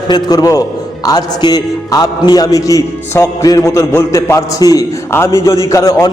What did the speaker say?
ফেরত করব। আজকে আপনি আমি কি শক্রের মতন বলতে পারছি, আমি যদি কারো